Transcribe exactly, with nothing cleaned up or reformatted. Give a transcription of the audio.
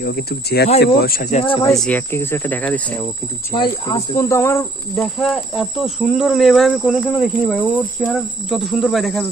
ও কিন্তু জিয়াদকে বয়স সাজে আছে ভাই। জিয়াদকে কিছু একটা দেখা দিচ্ছে। ও কিন্তু ভাই আজ পর্যন্ত আমার দেখা এত সুন্দর মেয়ে ভাই আমি কোনোদিনও দেখিনি ভাই। ওর চেহারা যত সুন্দর ভাই দেখা।